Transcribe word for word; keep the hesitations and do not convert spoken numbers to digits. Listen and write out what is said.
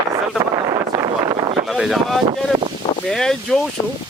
રિઝલ્ટમાં તમને શું જોવાનું પહેલાં તે જણાવો. અત્યારે મેં જોઉં છું.